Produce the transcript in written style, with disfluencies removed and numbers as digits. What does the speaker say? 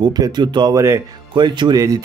Skupljati u tovare koje će urediti.